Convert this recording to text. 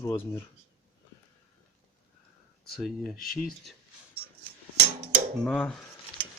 Розмір це є 6 на.